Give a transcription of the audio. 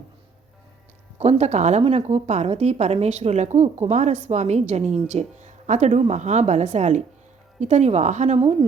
కొంతకాలమునకు పార్వతీ పరమేశ్వరులకు కుమారస్వామి జనించే. అతడు మహాబలశాలి. ఇతని వాహనము.